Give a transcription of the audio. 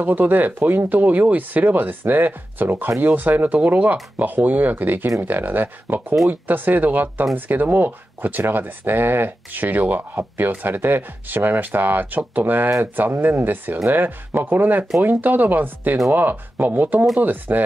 ことで、ポイントを用意すればですね、その仮押さえのところが、本予約できるみたいなね、こういった制度があったんですけども、こちらがですね、終了が発表されてしまいました。ちょっとね、残念ですよね。このね、ポイントアドバンスっていうのは、もともとですね、